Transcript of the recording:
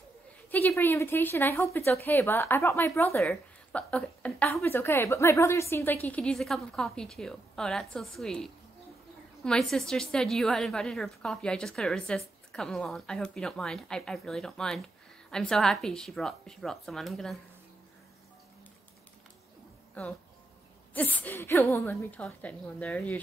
Thank you for the invitation. I hope it's okay, but I brought my brother. But, okay, I hope it's okay, but my brother seems like he could use a cup of coffee too. Oh, that's so sweet. My sister said you had invited her for coffee. I just couldn't resist coming along. I hope you don't mind. I really don't mind. I'm so happy she brought someone. I'm gonna... Oh. Just, it won't let me talk to anyone there usually.